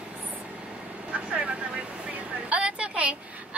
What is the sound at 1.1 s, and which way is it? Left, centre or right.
Speech, right.